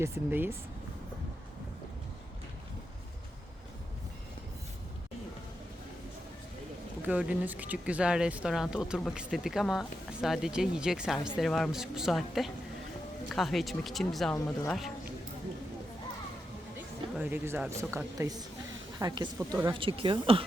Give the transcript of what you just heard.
Bahçesindeyiz. Bu gördüğünüz küçük güzel restoranta oturmak istedik ama sadece yiyecek servisleri varmış bu saatte. Kahve içmek için bizi almadılar. Böyle güzel bir sokaktayız. Herkes fotoğraf çekiyor.